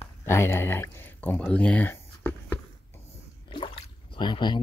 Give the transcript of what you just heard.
Đây đây đây, con bự nha. Khoan khoan.